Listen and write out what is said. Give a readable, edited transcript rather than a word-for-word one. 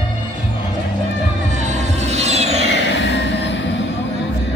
(no speech)